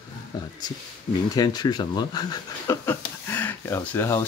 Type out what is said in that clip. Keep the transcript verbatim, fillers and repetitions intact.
啊，明天吃什么？有时候。